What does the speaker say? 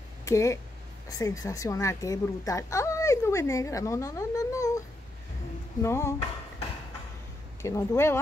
Qué sensacional, qué brutal. ¡Ay, nube negra! No, no, no, no, no. No. Que no llueva.